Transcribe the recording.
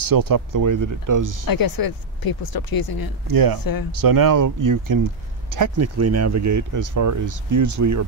Silt up the way that it does. I guess with people stopped using it. Yeah. So now you can technically navigate as far as Bewdley or